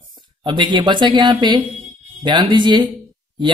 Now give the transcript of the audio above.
अब देखिए बचा क्या यहाँ पे, ध्यान दीजिए।